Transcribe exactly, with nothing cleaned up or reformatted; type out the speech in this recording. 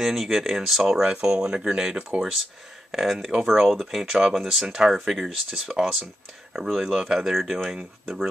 Then you get an assault rifle and a grenade, of course. And the overall, the paint job on this entire figure is just awesome. I really love how they're doing the